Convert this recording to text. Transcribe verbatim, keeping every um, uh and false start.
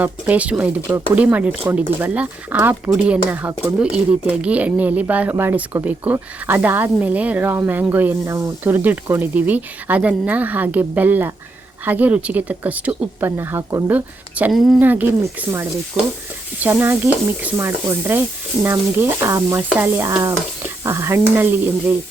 Paste ಇದು ಪುಡಿ ಮಾಡಿಟ್ಕೊಂಡಿದ್ದೀವಲ್ಲ, ಆ ಪುಡಿಯನ್ನು ಹಾಕ್ಕೊಂಡು ಈ ರೀತಿಯಾಗಿ ಎಣ್ಣೆಯಲ್ಲಿ ಬಾ ಬಾಡಿಸ್ಕೋಬೇಕು. ಅದಾದಮೇಲೆ ರಾ ಮ್ಯಾಂಗೋ ಏನು ನಾವು ತುರಿದಿಟ್ಕೊಂಡಿದ್ದೀವಿ ಅದನ್ನು, ಹಾಗೆ ಬೆಲ್ಲ, ಹಾಗೆ ರುಚಿಗೆ ತಕ್ಕಷ್ಟು ಉಪ್ಪನ್ನು ಹಾಕ್ಕೊಂಡು ಚೆನ್ನಾಗಿ ಮಿಕ್ಸ್ ಮಾಡಬೇಕು. ಚೆನ್ನಾಗಿ ಮಿಕ್ಸ್ ಮಾಡಿಕೊಂಡ್ರೆ ನಮಗೆ ಆ ಮಸಾಲೆ ಆ ಹಣ್ಣಲ್ಲಿ ಅಂದರೆ.